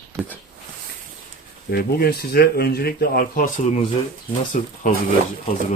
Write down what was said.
Bugün size öncelikle arpa hasılımızı nasıl hazırlayacağız.